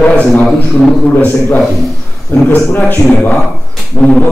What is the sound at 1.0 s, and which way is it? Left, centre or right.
A man's voice, left.